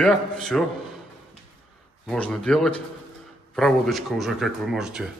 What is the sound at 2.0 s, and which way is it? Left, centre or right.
Speech, centre.